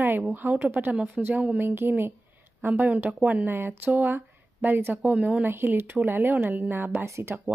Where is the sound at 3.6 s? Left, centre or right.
Right.